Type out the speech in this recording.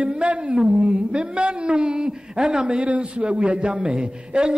Mma num, me mma num, ɛna me yere nso awu agya me.